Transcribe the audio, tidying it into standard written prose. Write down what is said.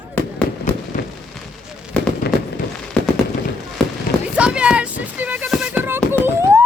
Widzowie, szczęśliwego nowego roku!